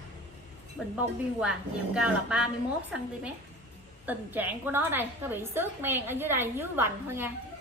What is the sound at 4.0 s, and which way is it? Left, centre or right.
A woman's voice, centre.